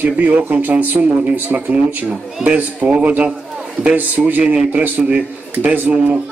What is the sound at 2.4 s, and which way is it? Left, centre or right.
A man's voice, right.